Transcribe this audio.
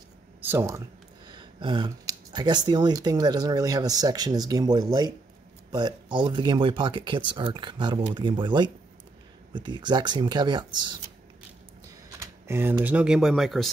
so on. I guess the only thing that doesn't really have a section is Game Boy Light, but all of the Game Boy Pocket kits are compatible with the Game Boy Light with the exact same caveats. And there's no Game Boy Micro.